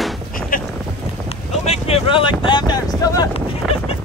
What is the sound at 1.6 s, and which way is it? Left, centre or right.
Vehicle, left.